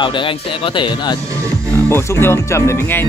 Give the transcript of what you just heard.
Để anh sẽ có thể là bổ sung thêm âm trầm để mình nghe.